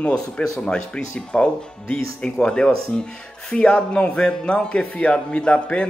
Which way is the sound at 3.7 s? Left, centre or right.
Left.